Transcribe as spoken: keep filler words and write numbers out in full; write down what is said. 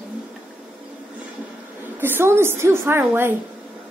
The phone is too far away.